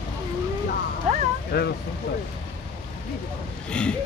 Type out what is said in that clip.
Evo, super.